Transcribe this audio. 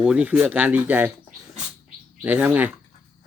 นี่คืออาการดีใจ ไหนทำไง